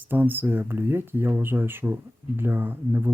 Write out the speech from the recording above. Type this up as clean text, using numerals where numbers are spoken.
Станція Bluetti, я вважаю, що для невеликого.